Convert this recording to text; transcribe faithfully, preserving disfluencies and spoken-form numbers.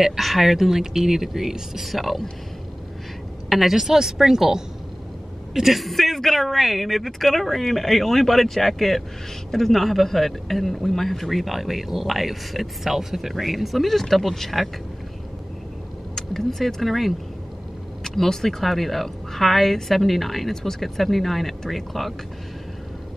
Higher than like eighty degrees. So, and I just saw a sprinkle. It doesn't say it's gonna rain. If it's gonna rain, I only bought a jacket that does not have a hood, and we might have to reevaluate life itself if it rains. Let me just double check. It doesn't say it's gonna rain. Mostly cloudy though. High seventy-nine. It's supposed to get seventy-nine at three o'clock.